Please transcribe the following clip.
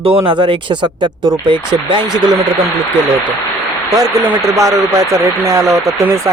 2177 रुपये. 182 kilometre complete केलं होतं. पर किलोमीटर 12 रुपयाचा रेट मिळाला होता. तुम्ही.